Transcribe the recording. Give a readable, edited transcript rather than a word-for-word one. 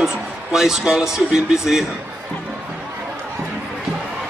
Com a Escola Silvino Bezerra.